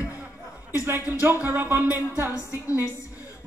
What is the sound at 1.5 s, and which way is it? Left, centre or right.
Music, right.